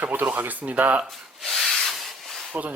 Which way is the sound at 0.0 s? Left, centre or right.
Right.